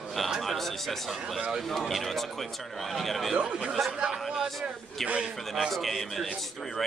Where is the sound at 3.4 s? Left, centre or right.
Right; by 4.7 s centre.